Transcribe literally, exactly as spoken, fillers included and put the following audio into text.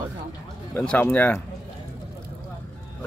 Bên sông nha.